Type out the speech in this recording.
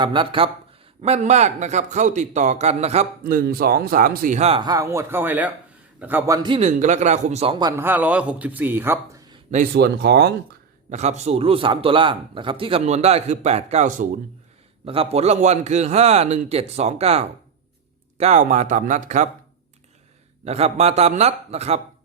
ามนัดครับ แม่นมากนะครับเข้าติดต่อกันนะครับ 1 2 3 4 5 5 งวดเข้าให้แล้วนะครับวันที่ 1 กรกฎาคม 2564 ครับ ในส่วนของนะครับสูตรรูด 3 ตัวล่างนะครับที่คำนวณได้คือ 890 นะครับผลรางวัลคือ 51729 9 มาตามนัดครับ นะครับมาตามนัดนะครับ